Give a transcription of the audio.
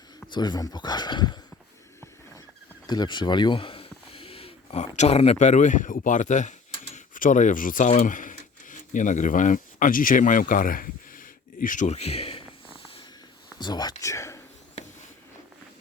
Coś wam pokażę. Tyle przywaliło. A czarne perły uparte. Wczoraj je wrzucałem. Nie nagrywałem. A dzisiaj mają karę. I szczurki. Zobaczcie.